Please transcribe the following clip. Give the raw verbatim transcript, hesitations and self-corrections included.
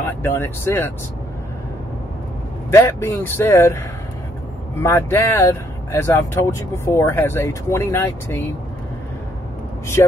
Not done it since. That being said, my dad, as I've told you before, has a twenty nineteen Chevrolet.